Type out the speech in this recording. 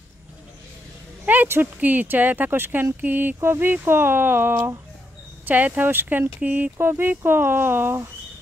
এই ছুটকি, চায়া থাকস কেন কি কবি ক, চায়া থাকস কেন কি কবি ক।